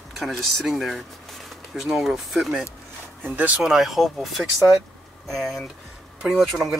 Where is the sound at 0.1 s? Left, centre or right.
Centre.